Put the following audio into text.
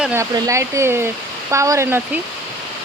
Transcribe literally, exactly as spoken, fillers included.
અને આપણે લાઇટ પાવરે નથી.